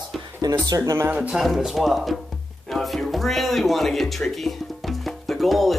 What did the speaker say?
In a certain amount of time as well. Now, if you really want to get tricky, the goal is